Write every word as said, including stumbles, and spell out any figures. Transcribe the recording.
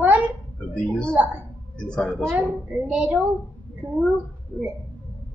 One of these inside of this one. One little, two.